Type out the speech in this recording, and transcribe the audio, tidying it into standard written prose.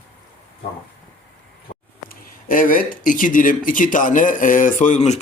Tamam. Evet, iki dilim, iki tane soyulmuş.